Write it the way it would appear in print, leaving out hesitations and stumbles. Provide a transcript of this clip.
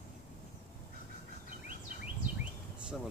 Some of